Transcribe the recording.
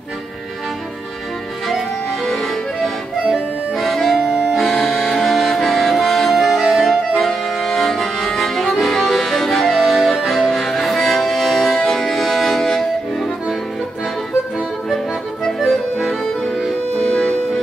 (no speech)